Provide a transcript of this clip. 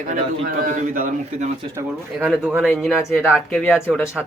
এটা ঠিক কত কেবি দাদার মুখ থেকে জানার চেষ্টা করবো। এখানে দুখানা ইঞ্জিন আছে, এটা 8 কেবি আছে, ওটা 7।